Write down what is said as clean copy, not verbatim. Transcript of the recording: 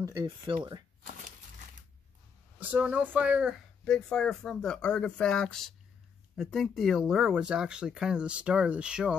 A filler. So no fire, big fire from the artifacts. I think the Allure was actually kind of the star of the show.